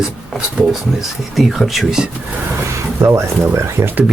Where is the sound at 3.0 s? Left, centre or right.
Right.